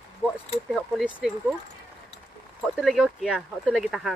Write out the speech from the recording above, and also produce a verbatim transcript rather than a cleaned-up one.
Box putih hok polystyrene tu, hok tu lagi okey lah. Hok tu lagi tahan.